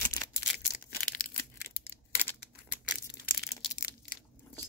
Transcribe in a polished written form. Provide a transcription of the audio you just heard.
It's